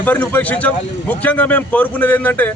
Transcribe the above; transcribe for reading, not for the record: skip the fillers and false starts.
ఎవరిని ఉపేక్షించాం. ముఖ్యంగా మేము కోరుకునేది ఏంటంటే.